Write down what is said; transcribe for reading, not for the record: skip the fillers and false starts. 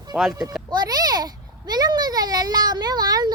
வாழ்த்துக்கள். ஒரு விலங்குகள் எல்லாமே வாழ்ந்து.